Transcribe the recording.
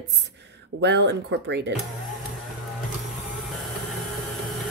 It's well incorporated.